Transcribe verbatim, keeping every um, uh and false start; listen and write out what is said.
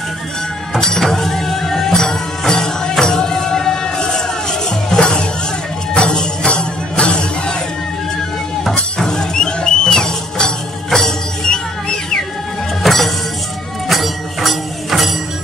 (no speech)